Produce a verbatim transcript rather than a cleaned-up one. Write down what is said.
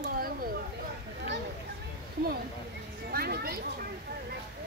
Come on.